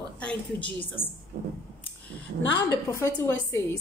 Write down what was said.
Thank you, Jesus. Now the prophetic word says,